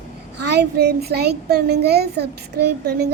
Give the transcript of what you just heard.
Hi friends, like பண்ணுங்கள், subscribe பண்ணுங்கள்.